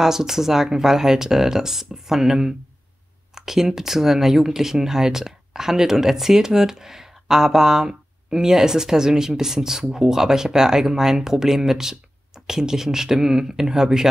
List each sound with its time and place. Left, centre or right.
0.0 s speech: centre